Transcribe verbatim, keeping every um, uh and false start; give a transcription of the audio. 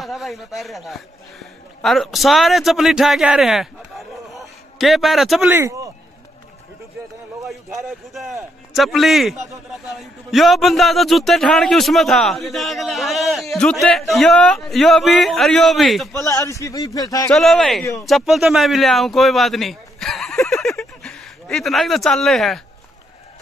और सारे चप्पली ठा के आ रहे हैं। के पैर है चप्पली? चप्पली। यो बंदा तो जूते ठाण की उसमें था, जूते यो यो भी और यो भी। चलो भाई चप्पल तो मैं भी ले आऊं, कोई बात नहीं। इतना ही तो चल रहे हैं।